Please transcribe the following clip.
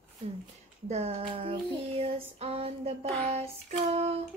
The wheels on the bus go.